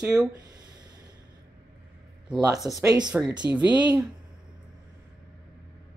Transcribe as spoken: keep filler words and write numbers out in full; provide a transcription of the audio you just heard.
To. Lots of space for your T V.